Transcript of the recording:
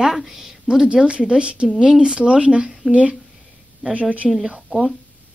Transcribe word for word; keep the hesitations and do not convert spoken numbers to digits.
Я буду делать видосики, мне не сложно, мне даже очень легко.